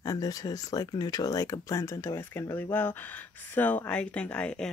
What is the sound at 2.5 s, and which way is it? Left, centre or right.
Speech, left.